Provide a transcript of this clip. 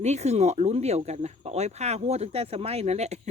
นี่คือเงาะรุ่นเดียวกันนะป้าอ้อยผ้าหัวตั้งแต่สมัยนั้นแหละ